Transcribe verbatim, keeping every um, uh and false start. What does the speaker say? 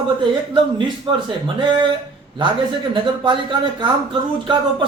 બાબતે એકદમ નિષ્ફળ છે. મને લાગે છે કે નગરપાલિકાને કામ કરવું જ કાં તો.